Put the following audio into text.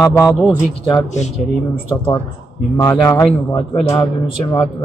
Ba'duhu fi kitâbikel kerîmi müstatar. Mimma lâ aynun ra'at ve lâ udhunun semi'at.